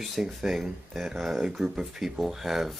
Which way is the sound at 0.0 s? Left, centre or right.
Centre.